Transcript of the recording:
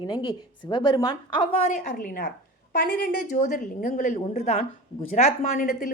இணங்கி சிவபெருமான் அவ்வாறே அருளினார். 12 ஜோதிர்லிங்கங்களில் ஒன்றுதான் குஜராத் மாநிலத்தில்